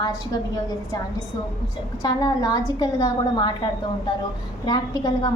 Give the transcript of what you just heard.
హార్ష్గా బిహేవ్ చేసే ఛాన్సెస్, చాలా లాజికల్గా కూడా మాట్లాడుతూ ఉంటారు, ప్రాక్టికల్గా.